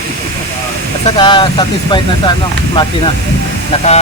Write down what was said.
At saka satisfied na sa ano, makina. Naka